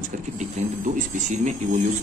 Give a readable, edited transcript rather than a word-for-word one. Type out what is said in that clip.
करके डिफरेंट दो स्पीसीज में इवोल्यूशन।